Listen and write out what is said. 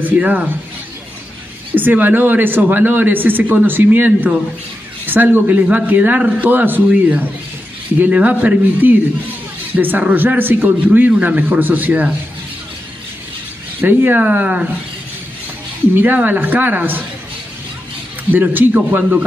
Ese valor, esos valores, ese conocimiento es algo que les va a quedar toda su vida y que les va a permitir desarrollarse y construir una mejor sociedad. Veía y miraba las caras de los chicos cuando